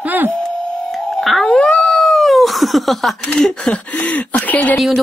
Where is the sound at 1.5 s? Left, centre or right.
Centre.